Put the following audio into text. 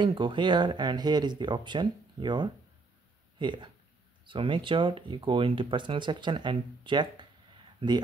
Go here, and here is the option your here. So make sure you go into personal section and check the